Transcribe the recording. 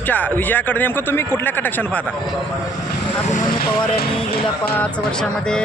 विजयाकडे नेमकं तुम्ही कुठल्या कटाक्षानं पाहता? अभिमन्यू पवार यांनी गेल्या 5 वर्षामध्ये.